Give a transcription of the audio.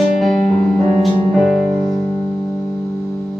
(no speech)